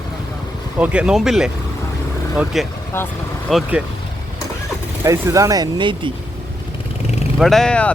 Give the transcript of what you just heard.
Okay, നോമ്പില്ലേ? Okay okay. ഇതാണ് NIT. ഇവിടെ.